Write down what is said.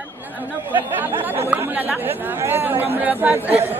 I'm not going anywhere. Nqamula la. Nqamula phansi.